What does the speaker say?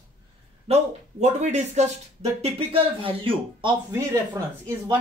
Now what we discussed, the typical value of V reference is 1.